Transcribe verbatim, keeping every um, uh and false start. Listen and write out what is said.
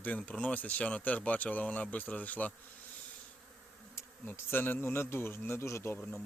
Один проносять, ще вона теж бачила, але вона швидко зайшла. Ну, це не, ну, не дуже, не дуже добре, на